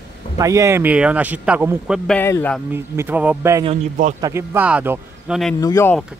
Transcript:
Miami è una città comunque bella, mi trovo bene ogni volta che vado, non è New York.